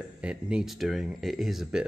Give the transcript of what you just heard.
It needs doing. It is a bit